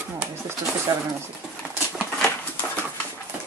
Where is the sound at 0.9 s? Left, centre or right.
Right.